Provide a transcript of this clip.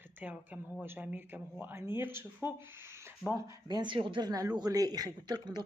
تاعو كم هو جميل، كم هو أنيق. شوفوا، bon bien sûr درنا l'ourlet، يا أخي قلت لكم.